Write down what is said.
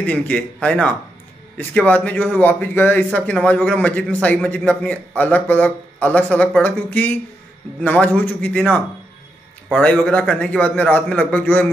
दिन के, है ना। इसके बाद में जो है वापस गया, ईसा की नमाज़ वगैरह मस्जिद में, शाही मस्जिद में अपनी अलग अलग से अलग पढ़ा, क्योंकि नमाज़ हो चुकी थी ना। पढ़ाई वगैरह करने के बाद में रात में लगभग जो है।